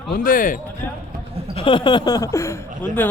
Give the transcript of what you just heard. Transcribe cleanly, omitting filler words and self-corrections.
뭔데? 뭔데?